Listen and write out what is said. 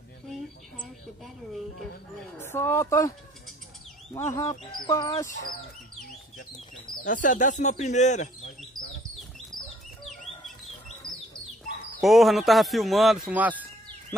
Solta. Mas rapaz. Essa é a 11ª. Porra, não tava filmando, fumaça.